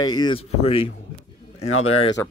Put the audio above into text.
Is pretty, and other areas are.